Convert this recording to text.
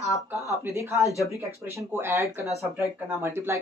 आपका, आपने देखा अलजेब्रिक एक्सप्रेशन को ऐड करना, सब्ट्रैक्ट करना, मल्टीप्लाई।